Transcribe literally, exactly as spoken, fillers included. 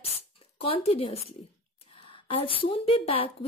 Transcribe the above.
Continuously. I'll soon be back with